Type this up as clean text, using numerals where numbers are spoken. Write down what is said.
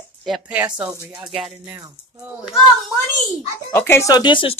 That Passover, y'all got it now. Oh, money. Okay, so this is.